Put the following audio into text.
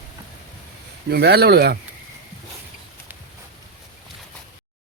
இவன் வேற லெவலுங்க.